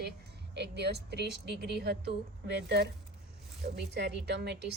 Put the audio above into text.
એક દિવસ 30 ડિગ્રી હતું વેધર, તો બિચારી ટમેટી.